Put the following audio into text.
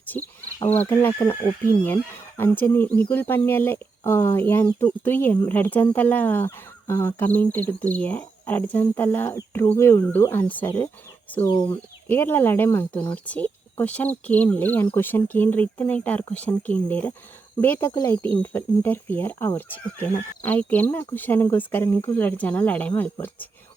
ಅವು ಅಕಲ್ನ ಅಕಲ್ನ ಒಪಿನಿಯನ್. ಅಂಚನೆ ನಿಗುಲ್ ಪನ್ಯಲೆ ಯಾನ್ ತೂಯೆ ರಡ್ಡ್ ಜನತಲ ಕಮೆಂಟ್ ತೂಯೆ, ರಡ್ಡ್ ಜನತಲ ಟ್ರೂವೇ ಉಂಡು ಆನ್ಸರ್. So ಏರ್ಲ ಲಡಾಯಿ ಮಲ್ತೊನೊಡ್ಚಿ, question ಕೇನ್ಲೆ. ಯಾನ್ ಕ್ವಶನ್ ಕೇನ್ರೆ ಇತ್ತಿನೈಟ್ ಆರ್ ಕ್ವಶನ್ ಕೇಂಡೇರ್, ಬೇತಕುಲು ಐಟ್ ಇಂಟರ್ಫಿಯರ್ ಆವೊಡ್ಚಿ, ಓಕೆನಾ? ಐಕ್ ಎನ್ನ ಕ್ವಶನ್ಗೋಸ್ಕರ ನಿಕುಲು ರಡ್ಡ್ ಜನ ಲಡಾಯಿ ಮಲ್ಪೊಡ್ಚಿ.